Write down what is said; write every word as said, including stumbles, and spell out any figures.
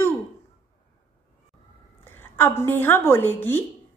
अब नेहा बोलेगी।